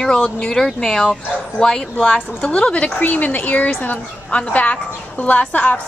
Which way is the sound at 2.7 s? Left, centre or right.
Left.